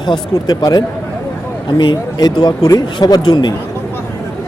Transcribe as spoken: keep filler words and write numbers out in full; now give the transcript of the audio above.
হজ করতে পারেন, আমি এই দোয়া করি সবার জন্যেই।